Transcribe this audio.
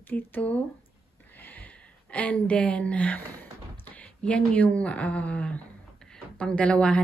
Dito. And then, yan yung pangdalawahan.